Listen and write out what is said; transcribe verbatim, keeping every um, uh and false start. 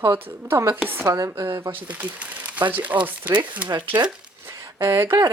Hot. Tomek jest fanem e, właśnie takich bardziej ostrych rzeczy. E, Galaretki.